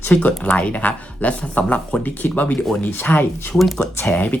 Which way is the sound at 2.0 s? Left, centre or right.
Left.